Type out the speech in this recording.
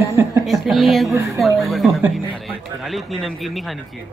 इसलिए गुस्सा हो रही हूँ। नमकीन खा रही है सोनाली, इतनी नमकीन नहीं खानी चाहिए।